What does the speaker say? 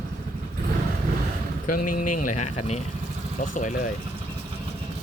เครื่องนิ่ง ๆ เลยฮะคันนี้ รถสวยเลย